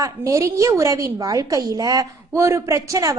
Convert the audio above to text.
நெருங்கிய உறவின் வாழ்க்கையில ஒரு பிரச்சனை.